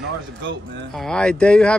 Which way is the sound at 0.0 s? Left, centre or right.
Right.